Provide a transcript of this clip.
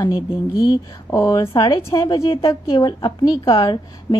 आने देंगी और 6:30 बजे तक केवल अपनी कार में।